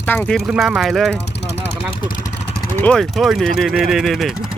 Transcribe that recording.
ตั้งทีมขึ้นมาใหม่เลย ครับน่ากำลังฝึก เฮ้ยเฮ้ยนี่นี่นี่นี่นี่นี่